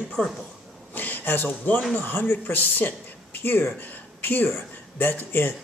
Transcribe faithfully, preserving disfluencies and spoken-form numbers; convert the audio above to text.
Purple has a one hundred percent pure, pure that in.